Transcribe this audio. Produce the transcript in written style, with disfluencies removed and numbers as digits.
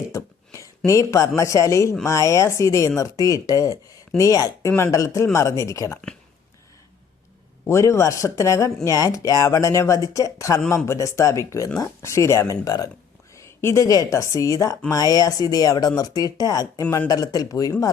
എത്തും. നീ പർണശാലയിൽ മായാസീതയെ നിർത്തിയിട്ട് നീ അഗ്നിമണ്ഡലത്തിൽ മറഞ്ഞിരിക്കണം. ഒരു വർഷത്തിനകം ഞാൻ രാവണനെ വധിച്ച് ധർമ്മം പുനഃസ്ഥാപിക്കുമെന്ന് ശ്രീരാമൻ പറഞ്ഞു. ഇത് കേട്ട സീത മായാസീതയെ അവിടെ നിർത്തിയിട്ട് അഗ്നിമണ്ഡലത്തിൽ പോയി.